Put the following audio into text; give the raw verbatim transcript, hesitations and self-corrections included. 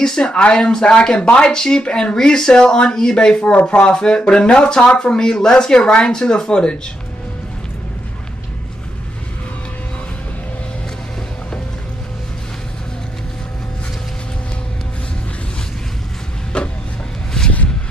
Decent items that I can buy cheap and resell on eBay for a profit. But enough talk from me, let's get right into the footage.